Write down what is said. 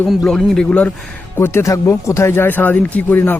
এরকম blogging regular করতে থাকবো, কোথায় যাই, সারাদিন কী করি না।